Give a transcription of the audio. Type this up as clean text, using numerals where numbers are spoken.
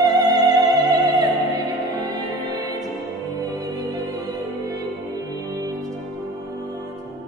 (no speech)